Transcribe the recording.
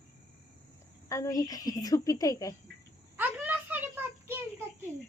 आणि ही काय झोपीत आहे काय? अगं मसाले भात केलता की.